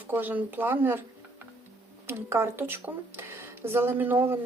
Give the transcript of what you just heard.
В кожен планер карточку заламіновану.